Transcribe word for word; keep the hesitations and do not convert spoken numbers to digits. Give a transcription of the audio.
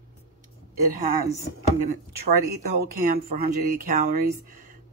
It has, I'm gonna try to eat the whole can for a hundred eighty calories.